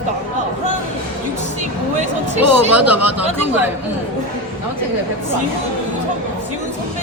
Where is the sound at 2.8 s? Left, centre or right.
Right.